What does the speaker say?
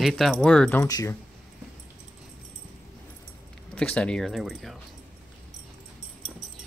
Hate that word, don't you? Fix that ear. There we go.